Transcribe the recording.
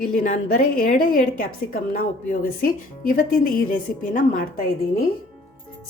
ಇಲ್ಲಿ ನಾನು ಬರೀ ಎರಡೇ ಎರಡು ಕ್ಯಾಪ್ಸಿಕಮ್ನ ಉಪಯೋಗಿಸಿ ಇವತ್ತಿಂದ ಈ ರೆಸಿಪಿನ ಮಾಡ್ತಾಯಿದ್ದೀನಿ.